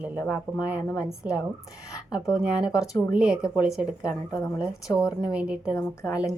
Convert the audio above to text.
വാപ്പുമായാന്ന് മനസ്സിലാവും. അപ്പോൾ ഞാൻ കുറച്ച് ഉള്ളിയൊക്കെ പൊളിച്ചെടുക്കുകയാണ് കേട്ടോ. നമ്മൾ ചോറിന് വേണ്ടിയിട്ട് നമുക്ക്.